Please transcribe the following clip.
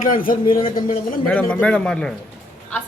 Sir, మీరు madam. Madam మాట్లాడండి.